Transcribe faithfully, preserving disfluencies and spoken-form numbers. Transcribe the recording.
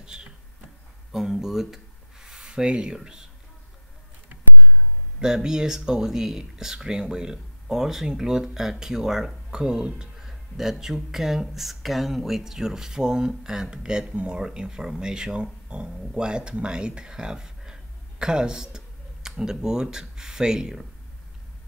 On boot failures. The B S O D screen will also include a Q R code that you can scan with your phone and get more information on what might have caused the boot failure.